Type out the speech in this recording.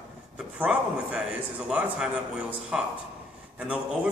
The problem with that is a lot of time that oil is hot, and they'll over